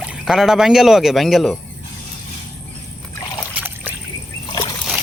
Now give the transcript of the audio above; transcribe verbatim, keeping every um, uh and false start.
কাঁটাটা ভাঙ গেল, আগে ভাঙ গেল।